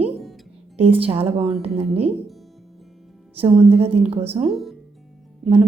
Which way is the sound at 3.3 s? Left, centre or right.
Right.